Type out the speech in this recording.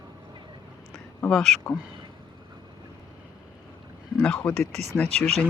Важко знаходитись на чужині.